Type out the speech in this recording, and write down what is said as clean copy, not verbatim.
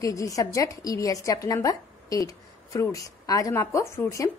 KG subject EVS chapter number 8 fruits. आज हम आपको फ्रूट्स।